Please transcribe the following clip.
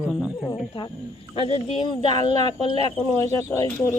থাক। আচ্ছা, ডিম ডাল না করলে এখন হয়ে যেত ওই গরু।